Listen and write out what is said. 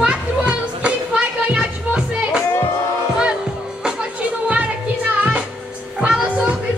4 anos que vai ganhar de você. Mano, vou continuar aqui na área. Fala sobre.